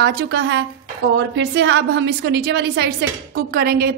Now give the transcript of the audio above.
आ चुका है और फिर से अब हम इसको नीचे वाली साइड से कुक करेंगे।